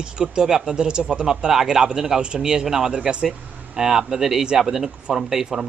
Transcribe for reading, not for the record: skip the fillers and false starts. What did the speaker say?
কী করতে হবে আপনাদের হচ্ছে প্রথম আপনারা আগের আবেদনের কাগজটা নিয়ে আসবেন আমাদের কাছে। আপনাদের এই যে আবেদনের ফর্মটা, এই ফর্মটা।